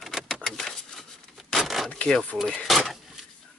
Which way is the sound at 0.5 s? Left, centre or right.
Centre.